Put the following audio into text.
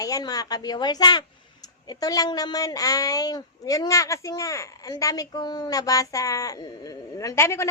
Ayan mga ka-viewers ha. Ito lang naman ay, yun nga kasi nga, ang dami kong nabasa, ang dami kong